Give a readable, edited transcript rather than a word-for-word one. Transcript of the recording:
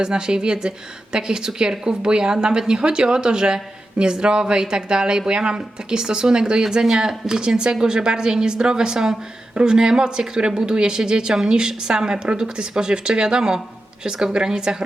Z naszej wiedzy takich cukierków, bo ja nawet nie chodzi o to, że niezdrowe i tak dalej, bo ja mam taki stosunek do jedzenia dziecięcego, że bardziej niezdrowe są różne emocje, które buduje się dzieciom, niż same produkty spożywcze. Wiadomo, wszystko w granicach.